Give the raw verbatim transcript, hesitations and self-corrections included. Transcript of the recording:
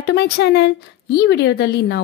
To my channel. ಈ ವಿಡಿಯೋದಲ್ಲಿ ನಾವು.